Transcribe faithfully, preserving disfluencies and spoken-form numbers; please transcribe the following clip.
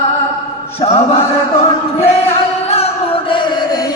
সবার কণ্ঠে আল্লাহ মোদের।